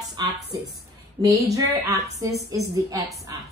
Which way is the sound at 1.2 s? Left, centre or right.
Centre.